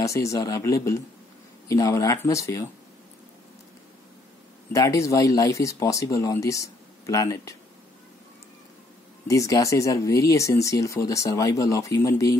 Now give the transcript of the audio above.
Gases are available in our atmosphere. That is why life is possible on this planet. These gases are very essential for the survival of human beings.